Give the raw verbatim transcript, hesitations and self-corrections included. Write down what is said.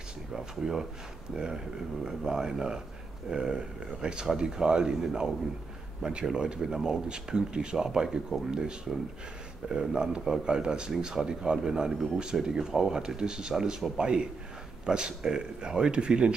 Ich war früher, äh, war einer äh, rechtsradikal in den Augen mancher Leute, wenn er morgens pünktlich zur Arbeit gekommen ist, und äh, ein anderer galt als linksradikal, wenn er eine berufstätige Frau hatte. Das ist alles vorbei. Was äh, heute viel